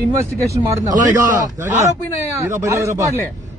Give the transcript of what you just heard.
Investigation ಮಾಡಿದ ಅಲ್ಲ, ಈಗ ಆರೋಪಿನ ಇರಪ್ಪ, ಇರಪ್ಪ, ಇರಪ್ಪ. ಮಾಡ್ಲಿ.